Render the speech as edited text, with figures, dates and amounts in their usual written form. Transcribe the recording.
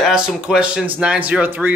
Ask some questions, 903.